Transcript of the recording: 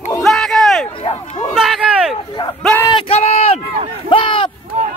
Lagi! Lagi! Back, come on! Up!